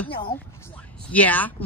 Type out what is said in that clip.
No. Yeah.